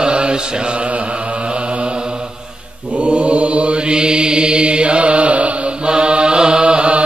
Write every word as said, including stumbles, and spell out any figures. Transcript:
આશા પૂરી.